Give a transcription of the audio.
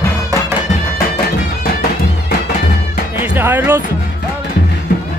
Enişte hayırlı olsun.